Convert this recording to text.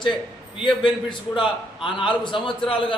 వచ్చే PF benefits కూడా ఆ 4 సంవత్సరాలుగా.